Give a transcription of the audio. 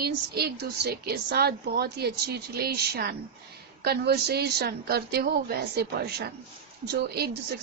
एक दूसरे के साथ बहुत ही अच्छी रिलेशन, कन्वर्सेशन करते हो, वैसे पर्सन जो एक दूसरे के।